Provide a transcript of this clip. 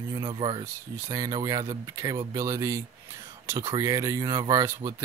Universe. You're saying that we have the capability to create a universe with